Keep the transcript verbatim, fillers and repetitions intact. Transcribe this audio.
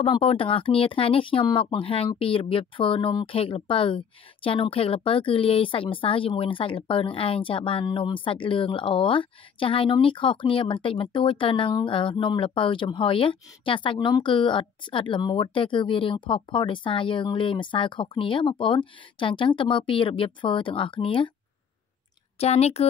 បងប្អូនទាំងអស់គ្នា ថ្ងៃនេះខ្ញុំមកបង្ហាញពីរបៀបធ្វើនំខេកល្ពៅ។ ចា នំខេកល្ពៅគឺលាយសាច់ម្សៅជាមួយនឹងសាច់ល្ពៅនឹងឯង ចា បាននំសាច់លឿងល្អ។ ចា ហើយនំនេះខុសគ្នាបន្តិចបន្តួចទៅនឹងនំល្ពៅចំហុយ។ ចា សាច់នំគឺអត់ស្អិតល្មួតទេ គឺវារាងផុសផុស ដោយសារយើងលាយម្សៅខុសគ្នាបងប្អូន។ ចា អញ្ចឹងទៅមើលពីរបៀបធ្វើទាំងអស់គ្នា។ ចា នេះគឺ